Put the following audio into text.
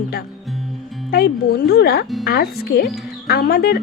তাই বন্ধুরা, আজকে আমাদের